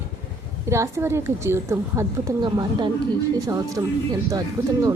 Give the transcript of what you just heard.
ఈ రాశి వారి యొక్క జీవితం అద్భుతంగా మారడానికి ఈ సంవత్సరం ఎంతో అద్భుతంగా.